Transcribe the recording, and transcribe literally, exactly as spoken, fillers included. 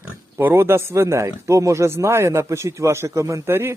Порода свиней. Хто може знає, напишіть ваші коментарі.